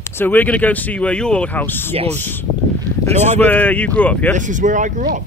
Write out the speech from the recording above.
So we're going to go and see where your old house was. And this is where you grew up, yeah? This is where I grew up.